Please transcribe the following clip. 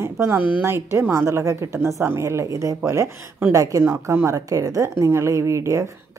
ഇപ്പോൾ നന്നായിട്ട് മാന്തളൊക്കെ കിട്ടുന്ന സമയമല്ലേ, ഇതേപോലെ ഉണ്ടാക്കി നോക്കാൻ മറക്കരുത്. നിങ്ങൾ ഈ വീഡിയോ